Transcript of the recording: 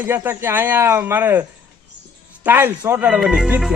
ગયા હતા કે અહીંયા મારે સ્ટાઇલ ચોંટાડવાની કીધી.